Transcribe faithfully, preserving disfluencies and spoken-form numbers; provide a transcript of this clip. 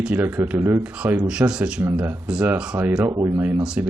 ile kötülük, hayır şer seçiminde bize hayra uymayı nasip.